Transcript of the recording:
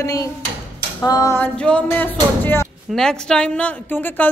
नहीं। हाँ, जो मैं सोचा नेक्स्ट टाइम ना, क्योंकि कल।